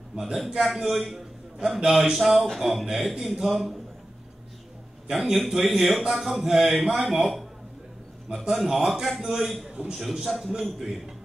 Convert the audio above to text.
Mà đến các ngươi trăm đời sau còn để tiếng thơm. Chẳng những thụy hiệu ta không hề mai một, mà tên họ các ngươi cũng sử sách lưu truyền.